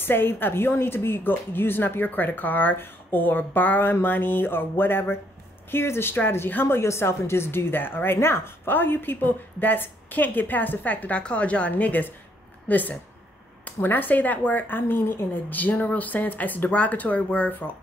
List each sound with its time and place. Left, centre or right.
0.0 s a woman's voice: left